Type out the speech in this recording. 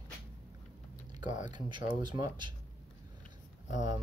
Got out of control as much.